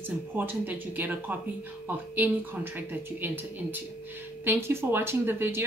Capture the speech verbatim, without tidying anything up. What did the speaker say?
It's important that you get a copy of any contract that you enter into. Thank you for watching the video.